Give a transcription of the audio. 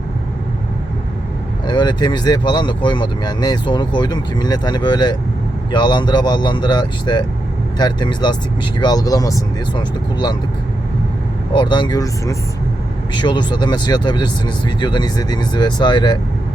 Hani böyle temizliğe falan da koymadım yani. Neyse onu koydum ki millet hani böyle yağlandıra ballandıra işte tertemiz lastikmiş gibi algılamasın diye. Sonuçta kullandık. Oradan görürsünüz. Bir şey olursa da mesaj atabilirsiniz. Videodan izlediğinizi vesaire.